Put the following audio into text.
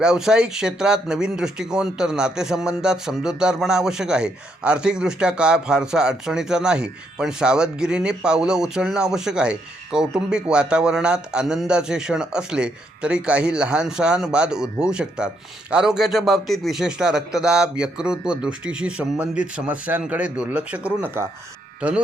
व्यावसायिक क्षेत्रात नवीन दृष्टिकोन तर नातेसंबंधात समजूतदारपणा आवश्यक आहे. आर्थिकदृष्ट्या काळ फारसा अडचणीचा नाही, पण सावधगिरीने पावलं उचलणं आवश्यक आहे. कौटुंबिक वातावरणात आनंदाचे क्षण असले तरी काही लहान सहान वाद उद्भवू शकतात. आरोग्याच्या बाबतीत विशेषतः रक्तदाब, यकृत व दृष्टीशी संबंधित समस्यांकडे दुर्लक्ष करू नका. धनु.